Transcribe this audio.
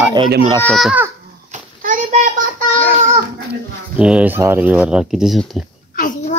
اے ڄموں رکھ اتے۔ اے سارے ویور رکھ کیتی سی اتے۔